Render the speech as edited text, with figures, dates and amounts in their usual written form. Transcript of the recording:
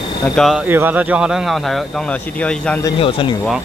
那个月发车9号登场台中的 CT213蒸汽火车女王。